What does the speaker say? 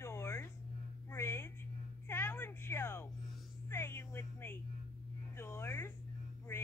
Doors, Bridge, Talent Show. Say it with me. Doors, Bridge.